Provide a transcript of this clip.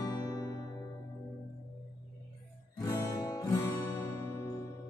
(no speech)